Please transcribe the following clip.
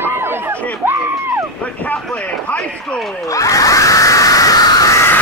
Conference champions, the Catholic High School.